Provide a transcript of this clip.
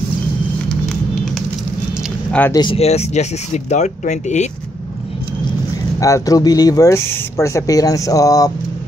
This is Justice League Dark 28. True Believers, Perseverance of